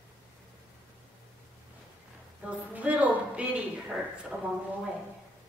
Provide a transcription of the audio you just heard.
Those little bitty hurts along the way.